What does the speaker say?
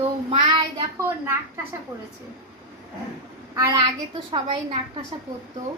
তো মা এই দেখো নাক ঠাসা পড়েছে, আর আগে তো সবাই নাক ঠাসা পরতো।